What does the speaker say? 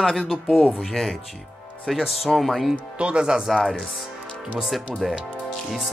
Na vida do povo, gente. Seja soma em todas as áreas que você puder. Isso.